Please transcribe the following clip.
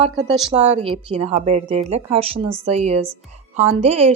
Arkadaşlar, yepyeni haberlerle karşınızdayız. Hande.